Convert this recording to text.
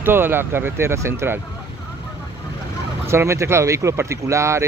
Toda la carretera central. Solamente, claro, vehículos particulares.